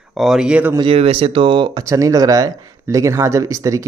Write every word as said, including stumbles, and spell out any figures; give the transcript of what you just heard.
और ये तो मुझे वैसे तो अच्छा नहीं लग रहा है, लेकिन हाँ जब इस तरीके।